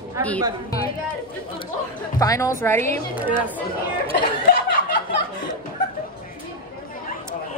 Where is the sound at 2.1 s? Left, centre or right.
Centre.